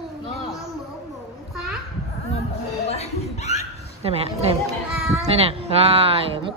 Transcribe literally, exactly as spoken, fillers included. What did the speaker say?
Ngon bụng quá. Ngon bụng quá. Đây mẹ, đây. Đây nè. Rồi, múc.